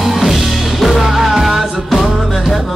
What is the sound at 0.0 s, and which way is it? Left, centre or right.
Music, centre.